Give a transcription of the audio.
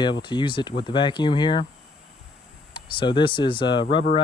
Be able to use it with the vacuum here. So this is rubberized.